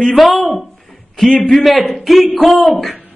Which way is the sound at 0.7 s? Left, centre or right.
Centre.